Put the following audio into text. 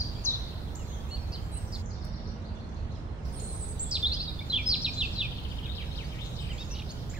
(no speech)